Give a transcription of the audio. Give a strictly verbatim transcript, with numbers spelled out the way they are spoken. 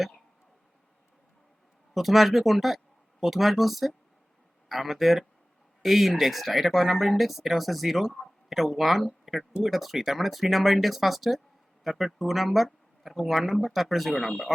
প্রথমে আসবে কোনটা? প্রথমে আসবে হচ্ছে আমাদের এই ইন্ডেক্সটা। এটা কয় নাম্বার ইন্ডেক্স? এটা হচ্ছে জিরো, এটা ওয়ান, এটা টু, এটা থ্রি। তার মানে three number index ফার্স্টে, তারপর টু নাম্বার, তারপর ওয়ান নাম্বার, তারপরে জিরো নাম্বার।